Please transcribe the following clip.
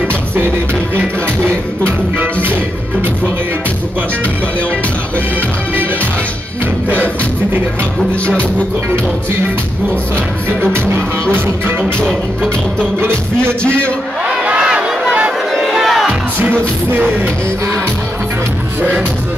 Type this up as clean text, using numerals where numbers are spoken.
Marseille, les rires éclatés, tout le monde disait que nos soirées étaient sauvages, qu'il fallait en avec les rats de l'IRH. C'était les ragots des jaloux et comme on dit, nous on s'amusait beaucoup. Aujourd'hui encore, on peut entendre les filles dire: tu le sais.